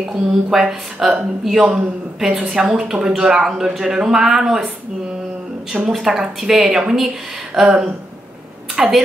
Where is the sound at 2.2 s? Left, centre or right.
Right.